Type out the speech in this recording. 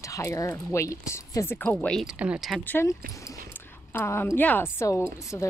Higher weight, physical weight and attention. Yeah, so.